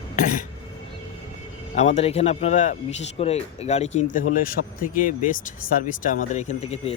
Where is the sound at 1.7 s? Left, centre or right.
Left.